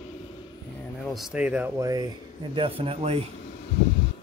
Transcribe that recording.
And it'll stay that way indefinitely.